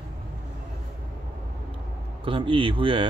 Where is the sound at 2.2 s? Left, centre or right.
Right.